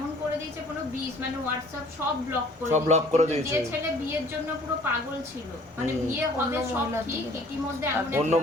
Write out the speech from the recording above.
করে দিয়েছে, কোনো বিষ, মানে হোয়াটসঅ্যাপ সব ব্লক করে সব block করে দিয়েছে। যে ছেলে বিয়ের জন্য পুরো পাগল ছিল, মানে বিয়ে হবে সব ঠিক, ইতিমধ্যে এমন অন্য।